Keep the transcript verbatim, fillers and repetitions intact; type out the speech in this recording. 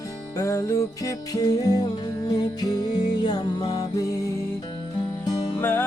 ဘယ်လိုဖြစ်ဖြစ်မဖြစ်ရမှာပဲ။